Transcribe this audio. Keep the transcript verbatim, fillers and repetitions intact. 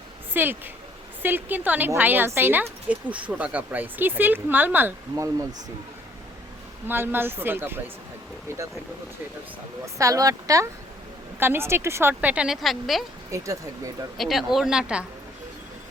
Silk, silk কিন্তু অনেক viral, তাই না? একুশশো টাকা প্রাইস। কি সিল্ক? মালমাল। মলমল সিল্ক। মালমাল সিল্ক। টাকা প্রাইসে থাকবে। এটা থাকবে হচ্ছে এটার সালোয়ার। সালোয়ারটা, কামিজটা একটু শর্ট প্যাটার্নে থাকবে। এটা থাকবে এটার এটা ওড়নাটা।